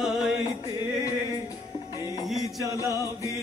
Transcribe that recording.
এই জ্বালা।